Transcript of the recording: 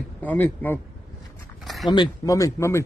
Mommy, mommy, mommy, mommy, mommy.